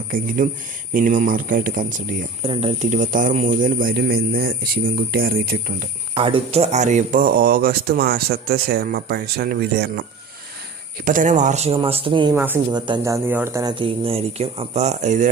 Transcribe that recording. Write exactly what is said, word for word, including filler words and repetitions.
മാർക്കെങ്കിലും minimum മാർക്കായിട്ട് consider ചെയ്യുക. രണ്ടായിരത്തി ഇരുപത്തി ആറ് മുതൽ വരുമെന്ന് ശിവൻകുട്ടി അറിയിച്ചിട്ടുണ്ട്. അടുത്ത അറിയിപ്പ് ഓഗസ്റ്റ് മാസത്തെ ക്ഷേമ പെൻഷൻ വിതരണം. ഇപ്പം തന്നെ വാർഷിക മാസത്തിന് ഈ മാസം ഇരുപത്തഞ്ചാം തീയതിയോടെ തന്നെ തീരുന്നതായിരിക്കും. അപ്പോൾ ഇത്.